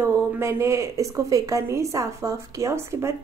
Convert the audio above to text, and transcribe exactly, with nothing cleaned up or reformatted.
तो मैंने इसको फेंका नहीं, साफ वाफ किया। उसके बाद।